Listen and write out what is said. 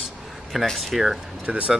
Connects here to this other.